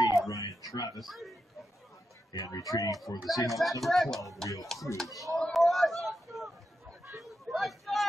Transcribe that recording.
Ryan Travis. And retreating for the Seahawks, number 12, Rio Cruz.